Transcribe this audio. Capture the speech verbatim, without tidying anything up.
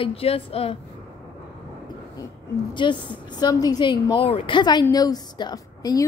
Just uh, just something saying Mario, 'cause I know stuff, and you.